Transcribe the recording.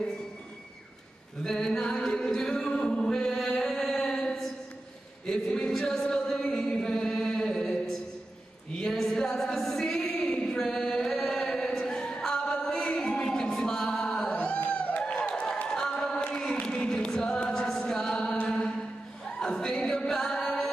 Then I can do it. If we just believe it. Yes, that's the secret. I believe we can fly. I believe we can touch the sky. I think about it.